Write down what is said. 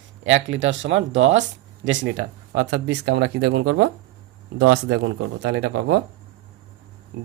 1 litre সমান 10 decilitre, অর্থাৎ 20কে আমরা কী দিয়ে গুণ করবো? 10 দিয়ে গুণ করবো, তাহলে এটা পাবো।